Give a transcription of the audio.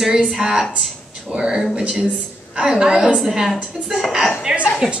Missouri's Hat Tour, which is Iowa. Iowa's the hat. It's the hat. There's a picture.